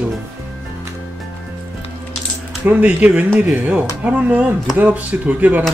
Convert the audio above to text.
그런데 이게 웬일이에요? 하루는 느닷없이 돌개바람이.